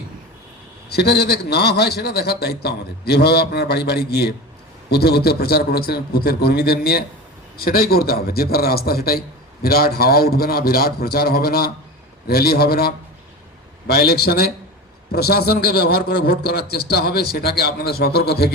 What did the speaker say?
সেটা যাতে না হয় সেটা দেখার দায়িত্ব আমাদের। যেভাবে আপনার বাড়ি বাড়ি গিয়ে বুথে বুথে প্রচার করেছিলেন বুথের কর্মীদের নিয়ে, সেটাই করতে হবে। জেতার রাস্তা সেটাই। বিরাট হাওয়া উঠবে না, বিরাট প্রচার হবে না, র্যালি হবে না। বা ইলেকশনে প্রশাসনকে ব্যবহার করে ভোট করার চেষ্টা হবে, সেটাকে আপনাদের সতর্ক থেকে।